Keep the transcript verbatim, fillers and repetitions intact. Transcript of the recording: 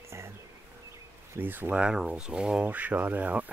And these laterals all shot out.